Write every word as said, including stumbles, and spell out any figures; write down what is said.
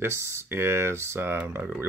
This is, um,